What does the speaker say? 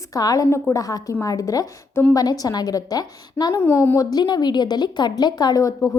ಕಾಳನ್ನು ಕೂಡ ಹಾಕಿ ಮಾಡಿದರೆ ತುಂಬಾ ಚೆನ್ನಾಗಿರುತ್ತೆ. ನಾನು ಮೊದಲಿನ ವಿಡಿಯೋದಲ್ಲಿ ಕಡಲೆಕಾಳು ಅಥವಾ